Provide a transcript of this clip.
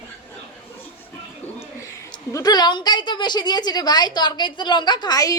দুটো লঙ্কাই তো বেশি দিয়েছি রে ভাই, তরকারি তো লঙ্কা খাই।